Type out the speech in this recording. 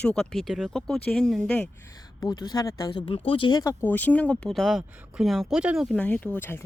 오가피들을 꺾꽂이 했는데 모두 살았다. 그래서 물꽂이 해갖고 심는 것보다 그냥 꽂아놓기만 해도 잘.